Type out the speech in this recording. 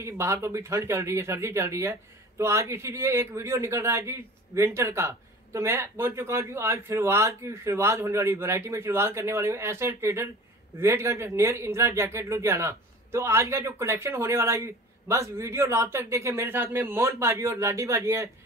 बाहर तो अभी ठंड चल रही है, सर्दी चल रही है, तो आज इसीलिए एक वीडियो निकल रहा है जी विंटर का। तो मैं पहुंच चुका हूँ जी, आज शुरुआत की शुरुआत होने वाली वैरायटी में शुरुआत करने वाली हूँ SS trader Wetganj near Indira jacket Ludhiana. तो आज का जो कलेक्शन होने वाला है, बस वीडियो लास्ट तक देखें। मेरे साथ में मोहन पाजी और लाडी पाजी हैं।